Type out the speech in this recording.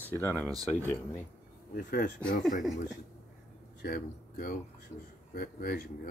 You don't even see Germany. My first girlfriend was a German girl. She was a virgin girl.